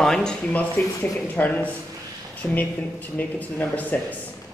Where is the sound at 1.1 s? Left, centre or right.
Left.